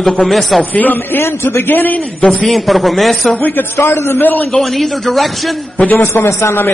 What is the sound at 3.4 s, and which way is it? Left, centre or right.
Speech, left.